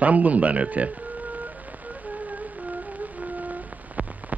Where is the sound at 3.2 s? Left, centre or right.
Right.